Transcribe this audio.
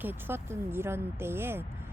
이렇게 추웠던 이런 때에.